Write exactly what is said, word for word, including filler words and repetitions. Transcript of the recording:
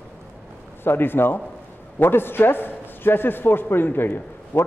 studies now. What is stress? Stress is force per unit area. What